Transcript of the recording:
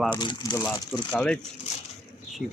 De la Turcaleți și